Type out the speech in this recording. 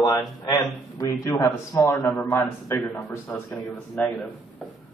Line, and we do have a smaller number minus the bigger number, so that's going to give us a negative.